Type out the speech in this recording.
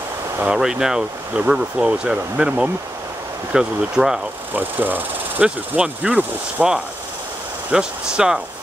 Right now, the river flow is at a minimum because of the drought, but this is one beautiful spot just south.